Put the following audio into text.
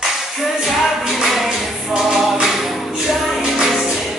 'Cause I've been waiting for you, trying to stay.